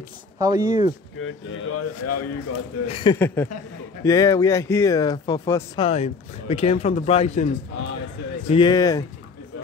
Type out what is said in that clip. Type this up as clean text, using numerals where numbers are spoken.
How are you? Good. You guys, how are you guys doing? Yeah, we are here for first time. We came from the Brighton. Yeah.